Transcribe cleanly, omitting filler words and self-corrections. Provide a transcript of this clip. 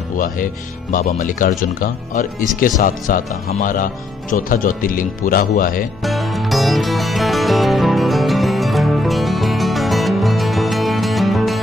हुआ है बाबा मल्लिकार्जुन का। और इसके साथ साथ हमारा चौथा ज्योतिर्लिंग पूरा हुआ है।